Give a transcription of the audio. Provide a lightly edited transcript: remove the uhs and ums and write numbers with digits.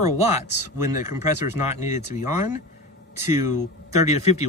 Watts when the compressor is not needed to be on to 30 to 50